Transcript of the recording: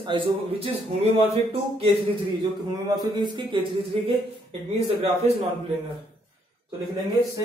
Which is homeomorphic to K33, जो homeomorphic है इसके K33 के, it means the graph is non planar. तो लिख लेंगे।